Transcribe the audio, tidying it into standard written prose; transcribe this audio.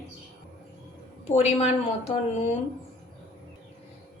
পরিমাণ মতো নুন।